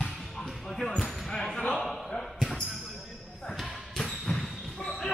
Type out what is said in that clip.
好，